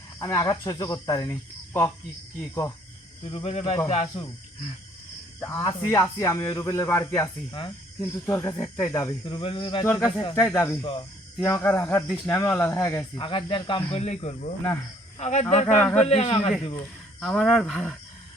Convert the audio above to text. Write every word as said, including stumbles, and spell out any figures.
আমি আঘাত সহ্য করতে পারিনি। ক কি কি ক। তুই রুবেলের বাড়িতে আসু। আসি আসি, আমি ওই রুবেলের বাড়িতে আসি। হ্যাঁ, কিন্তু তোর কাছে একটাই দাবি, তুই রুবেলের বাড়িতে তোর কাছে একটাই দাবি, ক। তুই আমাকে আর আঘাত দিস না, আমি আলাদা হয়ে গেছি। আঘাত দেওয়ার কাম করলেই করবো। না, আমাকে আর আঘাত দেওয়ার কাম করলে আমি আঘাত দিস নি রে। আঘাত দিব। আমার আর ভালো।